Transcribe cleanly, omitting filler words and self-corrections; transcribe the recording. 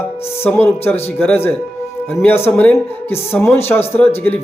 संमोहन उपचाराची गरज आहे. आणि मी असं म्हणेन की संमोहनशास्त्र जे गेली